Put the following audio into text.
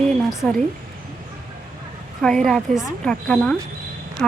Nursery fire office ప్రక్కన.